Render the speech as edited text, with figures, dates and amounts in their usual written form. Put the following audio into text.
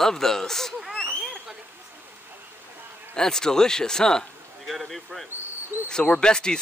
Love those. That's delicious, huh? You got a new friend. So we're besties.